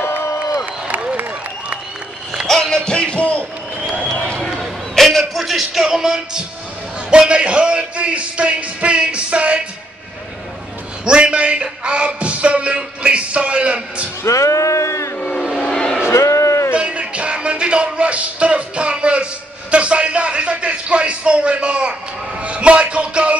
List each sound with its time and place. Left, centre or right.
0.0 s crowd: left
0.8 s applause: right
2.4 s music: centre; by 3.4 s left
4.4 s a sound: centre
5.3 s speech: centre; by 9.6 s right
11.1 s speech: centre
14.2 s speech: left
15.1 s vehicle: left
15.6 s a sound: centre
16.1 s a sound: left
16.7 s music: right
19.7 s a sound: right
22.4 s speech: right